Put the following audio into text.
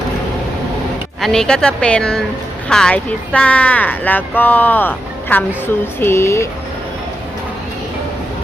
อันนี้ก็จะเป็นขายพิซซ่าแล้วก็ทำซูชิ